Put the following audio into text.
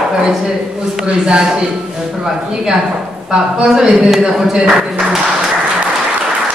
Koje će uskoro izaći prva knjiga. Pa pozdravite za početak.